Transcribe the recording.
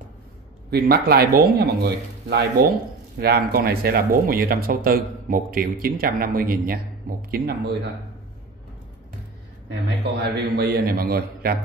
Winmax Lite 4 nha mọi người, Lite 4, RAM con này sẽ là 4 164, 1.950.000 nha, 1950 thôi. Nè mấy con Realme này mọi người, RAM.